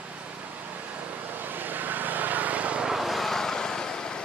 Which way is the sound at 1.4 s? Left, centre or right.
Right.